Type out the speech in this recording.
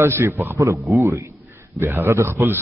تاسو په خپله ګورئ. بیا هغه د خپل.